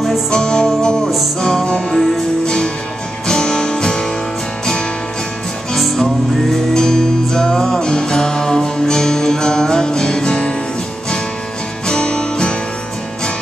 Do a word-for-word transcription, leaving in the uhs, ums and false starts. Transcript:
For a sunbeam. Sunbeams are coming like me.